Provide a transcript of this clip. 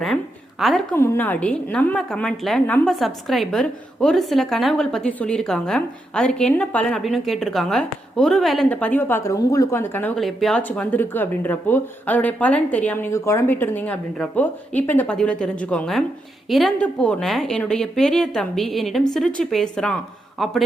அதற்கு முன்னாடி நம்ம கமெண்ட்ல நம்ம சப்ஸ்கிரைபர் ஒரு சில கனவுகள் பற்றி சொல்லியிருக்காங்க. அதற்கு என்ன பலன் அப்படின்னு கேட்டிருக்காங்க. ஒருவேளை இந்த பதிவை பார்க்குற உங்களுக்கும் அந்த கனவுகள் எப்பயாச்சும் வந்திருக்கு அப்படின்றப்போ அதோடைய பலன் தெரியாமல் நீங்கள் குழம்பிட்டு இருந்தீங்க அப்படின்றப்போ இப்போ இந்த பதிவில் தெரிஞ்சுக்கோங்க. இறந்து போன என்னுடைய பெரிய தம்பி என்னிடம் சிரிச்சு பேசுகிறான். அப்படி.